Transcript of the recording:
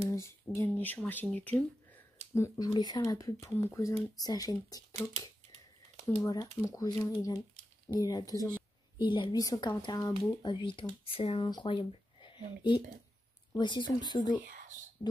Bienvenue sur ma chaîne YouTube. Bon, je voulais faire la pub pour mon cousin, sa chaîne TikTok. Donc voilà, mon cousin, il a 2 ans. Et il a 841 abos à 8 ans. C'est incroyable. Et voici son pseudo.